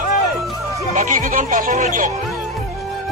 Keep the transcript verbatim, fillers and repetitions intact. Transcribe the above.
বাকী কেইজন পাছলৈ দিয়ক।